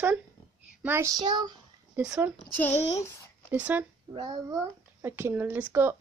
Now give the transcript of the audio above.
One? Marshall. This one? Chase. This one? Rubble. Okay, now let's go.